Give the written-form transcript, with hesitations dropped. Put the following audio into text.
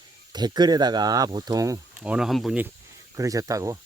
댓글에다가 보통 어느 한 분이 그러셨다고.